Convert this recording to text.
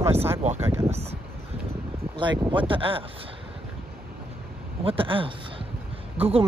My sidewalk, I guess. Like, what the F? What the F? Google.